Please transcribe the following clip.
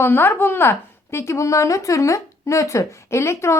Bunlar. Peki bunlar nötr mü? Nötr. Elektron.